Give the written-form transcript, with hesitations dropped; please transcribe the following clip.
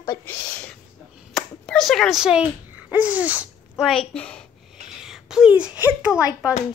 But first I gotta say, this is like, please hit the like button.